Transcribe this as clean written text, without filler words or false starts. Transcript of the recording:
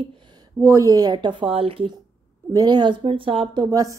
वो ये है टफाल की। मेरे हस्बैंड साहब तो बस।